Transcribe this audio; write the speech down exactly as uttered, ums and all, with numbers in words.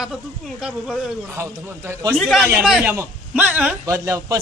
आता तू का बाबा? मी काय पस्तीस हजार दिल्या मग. माय, हं? बदल्या.